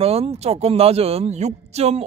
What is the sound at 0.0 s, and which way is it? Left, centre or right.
Speech, right.